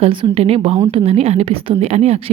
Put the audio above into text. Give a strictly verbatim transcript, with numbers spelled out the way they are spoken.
కలిసి ఉంటేనే బాగుంటుందని అనిపిస్తుంది అని అక్షయ్.